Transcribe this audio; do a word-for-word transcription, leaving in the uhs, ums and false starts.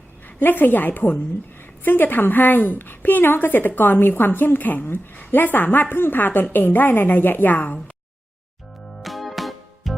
และขยายผล ซึ่งจะทำให้พี่น้องเกษตรกรมีความเข้มแข็ง และสามารถพึ่งพาตนเองได้ในระยะยาว